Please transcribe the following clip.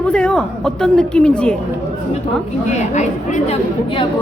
보세요. 어떤 느낌인지. 근데 더 웃긴 게 아이슬란드하고 고기하고.